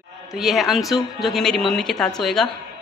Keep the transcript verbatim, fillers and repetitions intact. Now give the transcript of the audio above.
तो ये है अंशु जो कि मेरी मम्मी के साथ सोएगा।